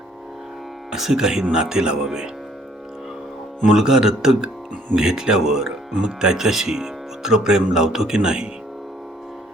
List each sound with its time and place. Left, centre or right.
1.1 s speech: right
3.7 s speech: centre
8.1 s speech: right